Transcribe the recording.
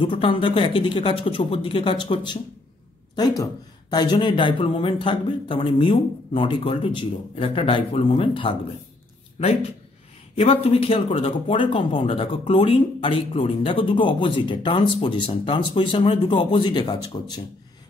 দুটো টান দেখো একই দিকে কাজ করছে, ওপর দিকে কাজ করছে, তাই তো? তাই জন্য এই ডাইপোল মোমেন্ট থাকবে, তার মানে mu not equal to zero, এর একটা ডাইপোল মোমেন্ট থাকবে, রাইট? এবার তুমি খেয়াল করে দেখো পরের কম্পাউন্ডটা দেখো, ক্লোরিন আর এই ক্লোরিন দেখো দুটো অপোজিটে, ট্রান্সপোজিশন, ট্রান্সপোজিশন মানে দুটো অপোজিটে কাজ করছে।